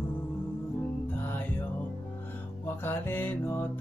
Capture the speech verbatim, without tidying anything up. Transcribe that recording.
んだよ。別れの。